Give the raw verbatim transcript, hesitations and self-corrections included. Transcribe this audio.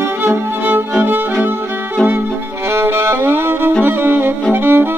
(no speech)